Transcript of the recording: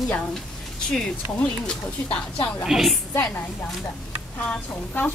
阳去丛林里头去打仗，然后死在南洋的。他从高。